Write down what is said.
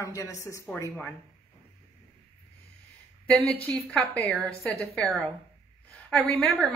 From Genesis 41. Then the chief cupbearer said to Pharaoh, I remember